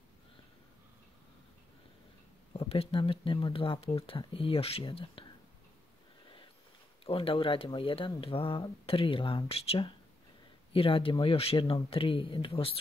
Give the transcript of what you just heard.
Opet nametnemo dva puta i još jedan. Onda uradimo 1, 2, 3 lančića i radimo još jednom 3 dvostruke.